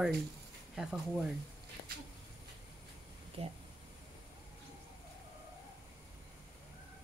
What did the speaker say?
Have a horn. Ika.